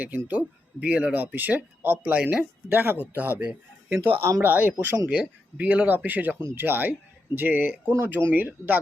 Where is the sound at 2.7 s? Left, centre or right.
Right.